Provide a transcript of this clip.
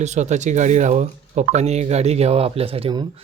स्वतःची गाडी राहावं, पप्पांनी एक गाडी घ्यावं आपल्यासाठी म्हणून.